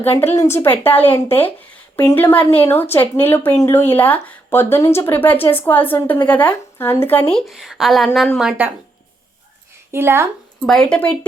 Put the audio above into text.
గంటల నుంచి పెట్టాలి అంటే పిండ్లు, మరి నేను చట్నీలు పిండ్లు ఇలా పొద్దున్నుంచి ప్రిపేర్ చేసుకోవాల్సి ఉంటుంది కదా, అందుకని అలా అన్నానమాట. ఇలా బయట పెట్టి.